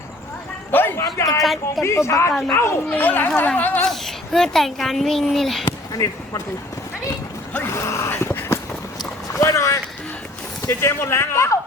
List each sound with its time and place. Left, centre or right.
0.7 s a sound: left
0.9 s a sound: left
1.4 s speech: centre
1.8 s speech: left
2.9 s speech: left
3.8 s speech: centre
5.9 s speech: left
7.7 s a sound: left
9.4 s speech: left